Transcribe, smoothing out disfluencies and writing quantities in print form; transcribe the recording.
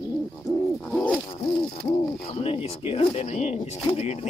वो हमने इसके अंडे नहीं, इसकी ब्रीड।